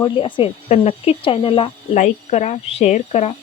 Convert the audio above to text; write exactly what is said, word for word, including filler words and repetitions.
आवडली असेल तर नक्कीच चॅनलला लाईक करा, शेअर करा.